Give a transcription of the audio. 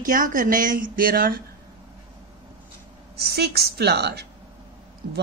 क्या करना है, there are 6 flower.